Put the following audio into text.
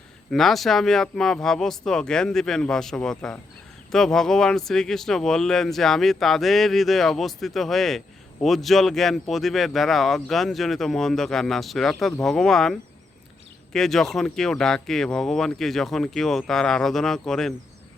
না স্বামী আত্মা ভাবস্থ জ্ঞান দীপেন ভাসবতা। তো ভগবান শ্রীকৃষ্ণ বললেন যে আমি তাদের হৃদয়ে অবস্থিত হয়ে উজ্জ্বল জ্ঞান প্রদীপের দ্বারা অজ্ঞানজনিত মহান্ধকার নাশ করি। অর্থাৎ ভগবানকে যখন কেউ ডাকে, ভগবানকে যখন কেউ তার আরাধনা করেন,